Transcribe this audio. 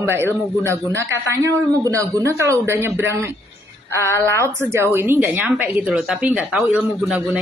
Mbak, ilmu guna-guna. Katanya ilmu guna-guna kalau udah nyebrang laut sejauh ini nggak nyampe gitu loh. Tapi nggak tahu ilmu guna-guna.